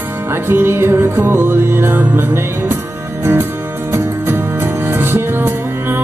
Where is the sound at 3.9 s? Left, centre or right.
Right.